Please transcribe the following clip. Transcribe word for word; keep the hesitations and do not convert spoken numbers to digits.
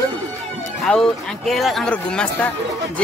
ଆଉ ଆଙ୍କେ ହେଲା ତାଙ୍କର ଗୁମାସ୍ତା।